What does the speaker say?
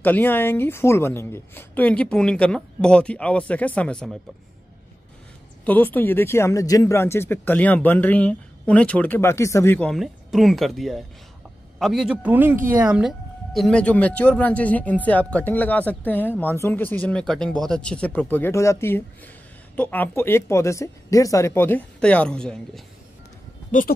कलियां आएंगी, फूल बनेंगे। तो इनकी प्रूनिंग करना बहुत ही आवश्यक है समय समय पर। तो दोस्तों ये देखिए, हमने जिन ब्रांचेज पे कलियां बन रही हैं उन्हें छोड़ के बाकी सभी को हमने प्रून कर दिया है। अब ये जो प्रूनिंग की है हमने, इनमें जो मैच्योर ब्रांचेज हैं इनसे आप कटिंग लगा सकते हैं। मानसून के सीजन में कटिंग बहुत अच्छे से प्रोपोगेट हो जाती है, तो आपको एक पौधे से ढेर सारे पौधे तैयार हो जाएंगे। दोस्तों।